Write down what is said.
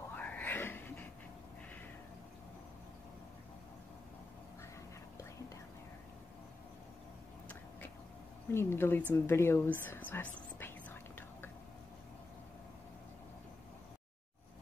I got a plant down there. Okay, we need to delete some videos so I have some space so I can talk.